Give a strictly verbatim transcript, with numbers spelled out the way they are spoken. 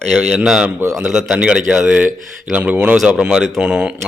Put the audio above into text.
என்ன அந்த இடத்துல தண்ணி கிடைக்காது, இல்லை நம்மளுக்கு உணவு சாப்பிட்ற மாதிரி தோணும்.